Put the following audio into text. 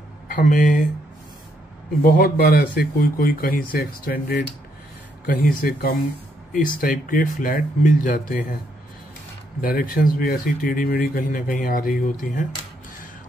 हमें बहुत बार ऐसे कोई कोई कहीं से एक्सटेंडेड, कहीं से कम, इस टाइप के फ्लैट मिल जाते हैं। डायरेक्शंस भी ऐसी टेढ़ी मेढ़ी कहीं ना कहीं आ रही होती हैं।